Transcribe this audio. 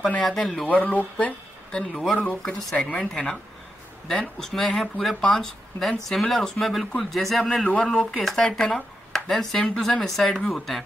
अपन आते हैं lower lobe पे। Then lower lobe के जो सेगमेंट है ना, then उसमें है पूरे 5। Then similar उसमें बिल्कुल जैसे अपने लोअर लोब के इस साइड थे ना, then same to same इस साइड भी होते हैं।